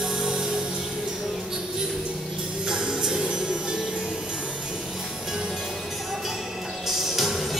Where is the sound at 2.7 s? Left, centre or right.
Centre.